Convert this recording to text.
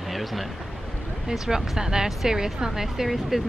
Here, isn't it? Those rocks out there are serious, aren't they? Serious business.